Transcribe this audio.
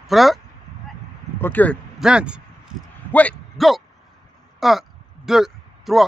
Prêt? Ok, 20. Oui, go. 1, 2, 3.